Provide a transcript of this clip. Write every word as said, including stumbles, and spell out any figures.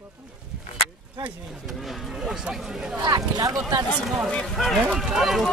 Ah, que largo tarde, señor.